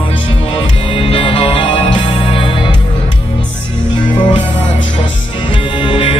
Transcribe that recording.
Much more from the heart. Forever trusting who we